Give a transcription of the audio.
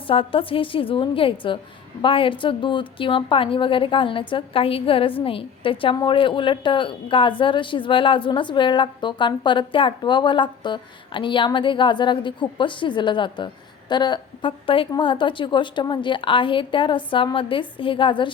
रसातच हे शिजवून घ्यायचं. बाहेरचं दूध किंवा पाणी वगैरे घालण्याचं काही गरज नाही. त्याच्यामुळे उलट गाजर शिजवायला अजूनच वेळ लागतो, कारण परत ते आटवावं लागतं आणि यामध्ये गाजर अगदी खूपच शिजलं जातं. तर फक्त एक महत्त्वाची गोष्ट म्हणजे आहे त्या रसामध्येच हे गाजर.